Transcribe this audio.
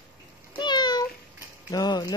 Meow. No.